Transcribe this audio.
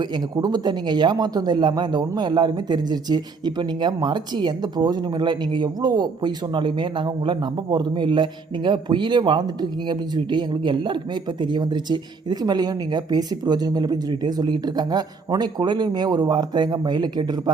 எங்கள் குடும்பத்தை நீங்கள் ஏமாத்துறது இல்லாமல் இந்த உண்மை எல்லாருமே தெரிஞ்சிருச்சு. இப்போ நீங்கள் மறைச்சி எந்த பிரயோஜனமும் இல்லை. நீங்கள் எவ்வளோ பொய் சொன்னாலுமே நாங்கள் உங்களை நம்ப போகிறதுமே இல்லை. நீங்கள் பொய்யிலே வாழ்ந்துட்டு இருக்கீங்க அப்படின்னு சொல்லிட்டு எங்களுக்கு எல்லாருக்குமே இப்போ தெரிய வந்துருச்சு. இதுக்கு மேலேயும் நீங்கள் பேசி பிரயோஜனமே இல்லை அப்படின்னு சொல்லிட்டு சொல்லிக்கிட்டு இருக்காங்க. உடனே குழலையுமே ஒரு வார்த்தை எங்கள் மயில கேட்டுருப்பாங்க.